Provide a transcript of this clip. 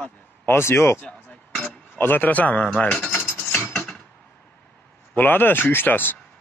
Hozir yo'q. Ozaytirasanmi? Mayli. Bo'ladi shu uchtasi.